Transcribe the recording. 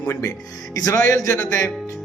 മുൻപേ ഇസ്രായേൽ ജനത്തെ